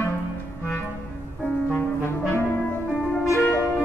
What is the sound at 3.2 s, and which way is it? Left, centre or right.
Music, left.